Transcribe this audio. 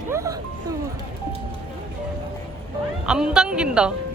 안 당긴다.